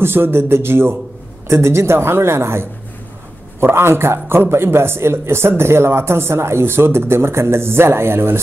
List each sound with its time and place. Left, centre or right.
0.0 s a man's voice: right
3.6 s a man's voice: right